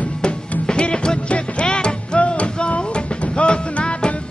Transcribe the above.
Kitty, put your cat clothes on, 'cause tonight we're